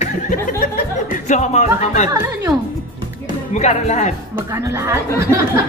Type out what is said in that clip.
So, how much? How much? Akala nyo? Magkano lahat? Magkano lahat?